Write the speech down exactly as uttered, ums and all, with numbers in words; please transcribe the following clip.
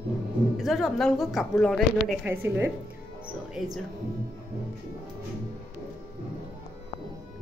এইযোৰটো আপোনালোকক কাপোৰ লওঁতে এনেও দেখাইছিলোঁৱে। চ' এইযোৰ।